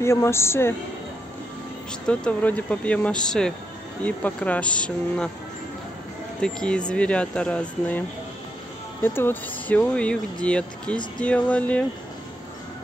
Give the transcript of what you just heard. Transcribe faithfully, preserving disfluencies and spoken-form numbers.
Папье-маше. Что-то вроде папье-маше. И покрашено. Такие зверята разные. Это вот все их детки сделали.